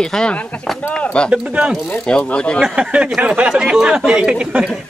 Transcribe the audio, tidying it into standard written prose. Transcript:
Sayang. Jangan kasih kendor. Bah. Deg-degan. Yo, goceng.